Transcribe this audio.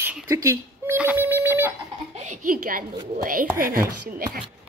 Tookie. Me, me, me, me, me, me. You got in the way, then I smacked.